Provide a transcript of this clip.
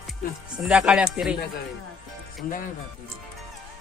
संध्याकाळी असते रे. संध्याकाळी. संध्याकाळी.